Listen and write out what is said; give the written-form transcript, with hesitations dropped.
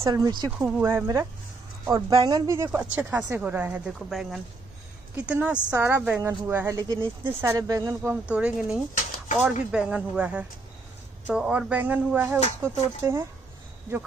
साल मिर्ची खूब हुआ है मेरा। और बैंगन भी देखो अच्छे खासे हो रहा है। देखो बैंगन कितना सारा बैंगन हुआ है, लेकिन इतने सारे बैंगन को हम तोड़ेंगे नहीं। और भी बैंगन हुआ है तो और बैंगन हुआ है उसको तोड़ते हैं। जो।